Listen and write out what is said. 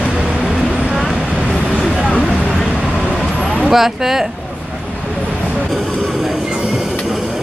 Worth it.